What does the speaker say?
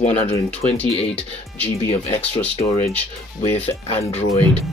128 GB of extra storage with Android.